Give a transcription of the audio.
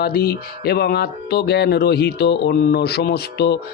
এবং আত্মজ্ঞান রহিত অন্য সমস্ত।